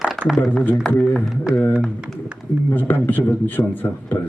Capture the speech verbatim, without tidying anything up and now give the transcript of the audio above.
Bardzo dziękuję. E, Może pani przewodnicząca parę